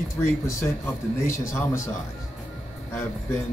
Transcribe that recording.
3% of the nation's homicides have been